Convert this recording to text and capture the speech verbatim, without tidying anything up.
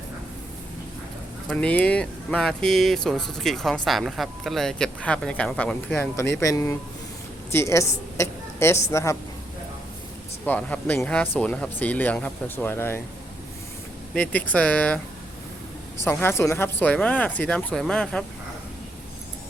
วันนี้มาที่ศูนย์ซูซูกิคลองสามนะครับ ก็เลยเก็บภาพบรรยากาศมาฝากเพื่อนๆ ตัวนี้เป็น จี เอส เอ็กซ์ เอส นะครับ สปอร์ตนะครับ หนึ่งห้าศูนย์ นะครับ สีเหลืองครับ สวยๆเลย นี่จิกเซอร์ สองห้าศูนย์ นะครับ สวยมาก สีดำสวยมากครับ